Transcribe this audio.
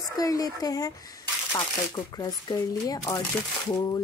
कर लेते हैं। पापड़ को क्रश कर लिए और जो खोल।